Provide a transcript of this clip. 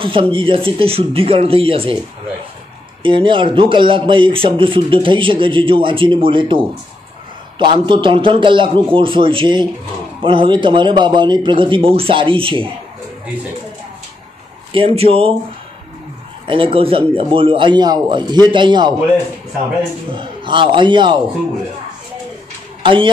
સમજી જશે તો શુદ્ધિકરણ થઈ જશે. એને અડધો કલાકમાં એક શબ્દ શુદ્ધ થઈ શકે છે જો વાંચીને બોલે તો. તો આમ તો 3-3 કલાકનો કોર્સ હોય છે, પણ હવે તમારા બાબાની પ્રગતિ બહુ સારી છે. કેમ છો? એને કહું, બોલો, અહીંયા આવો હેત, અહીંયા આવો. હા, અહીંયા આવો, અહીંયા.